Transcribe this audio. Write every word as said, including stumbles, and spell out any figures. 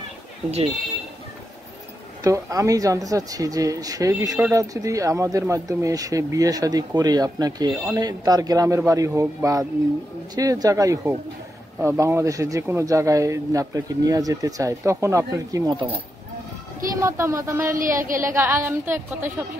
জি, তো আমি জানতে চাচ্ছি যে সেই বিষয়টা যদি আমাদের মাধ্যমে সে বিয়ে শাদী করে আপনাকে অনেক তার গ্রামের বাড়ি হোক বা যে জায়গায় হোক, বাংলাদেশের যে কোনো জায়গায় আপনাকে নিয়ে যেতে চায়, তখন আপনার কি মতামত? কি মতামত? আমার লিয়া গেলে আমি তো এক কথায় সব।